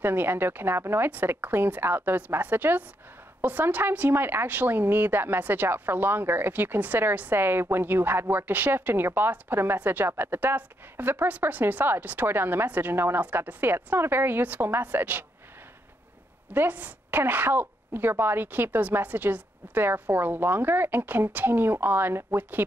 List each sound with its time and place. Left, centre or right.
0.0 s speech: right
16.5 s speech: right